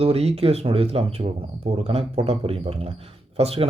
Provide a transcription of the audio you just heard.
ஒரு ஈக்குவேஷன் வடிவத்தில் அமைச்சு கொடுக்கணும். இப்போ ஒரு கணக்கு போட்டால் புரியும் பாருங்களேன். ஃபஸ்ட்டு கணக்கு.